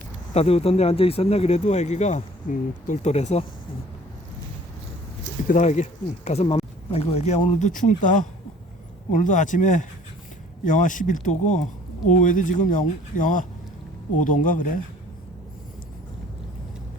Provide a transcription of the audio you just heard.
따뜻한 데 앉아 있었나 그래도 애기가 똘똘해서 이쁘다 애기. 가서 맘. 아이고 애기야, 오늘도 춥다. 오늘도 아침에 영하 11도고 오후에도 지금 영하 5도인가 그래.